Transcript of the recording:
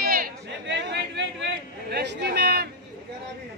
Wait wait wait wait Rashmi ma'am.